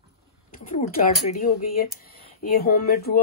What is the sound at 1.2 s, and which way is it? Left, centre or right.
Speech, left.